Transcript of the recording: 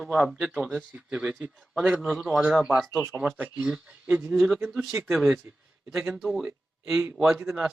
Update অনেক শিখতে পেরেছি, অনেক নতুন অজানা বাস্তব সমাজটা কী জিনিস, এই জিনিসগুলো কিন্তু শিখতে পেরেছি। এটা কিন্তু এই ওয়াইটিতে না।